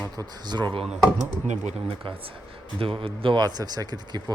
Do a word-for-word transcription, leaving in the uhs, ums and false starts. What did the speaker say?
Тут зроблено. Ну, не будемо вникатися. Вдаватися всякі такі.